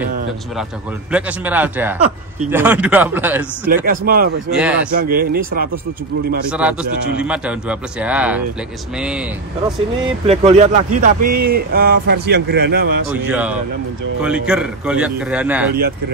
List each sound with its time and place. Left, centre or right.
1.1 s a man's voice: centre
3.6 s speech: right
4.5 s a man's voice: centre
5.0 s speech: right
6.5 s a man's voice: centre
10.2 s a man's voice: right
13.3 s a man's voice: centre